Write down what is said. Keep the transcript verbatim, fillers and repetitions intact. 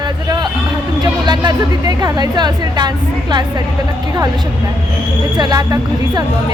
जर अ, तुमच्या मुलांना जर तिथे घालायचं असेल डान्स क्लाससाठी तर नक्की घालू शकता. तर चला, आता घरी जातो आम्ही.